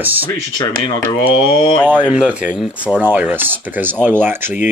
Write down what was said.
I think you should show me and I'll go, oh. I am looking for an iris because I will actually